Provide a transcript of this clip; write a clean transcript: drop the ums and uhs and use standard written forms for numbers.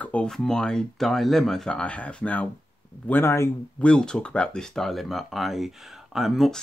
Of my dilemma that I have. Now, when I will talk about this dilemma, I'm not